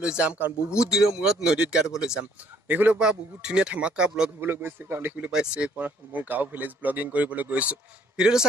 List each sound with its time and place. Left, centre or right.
0.0 s speech: centre
2.7 s speech: right
3.0 s speech: centre
4.4 s a man's voice: right
5.1 s speech: centre
8.2 s speech: centre